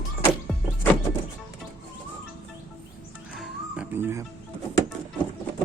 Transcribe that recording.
แบบนี้นะครับ